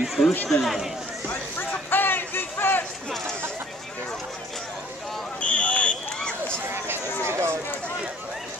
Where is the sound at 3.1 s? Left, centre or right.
Centre.